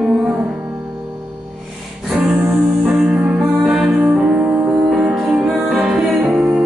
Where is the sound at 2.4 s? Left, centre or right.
Centre.